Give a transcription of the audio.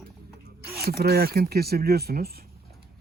Sıfıra yakın kesebiliyorsunuz.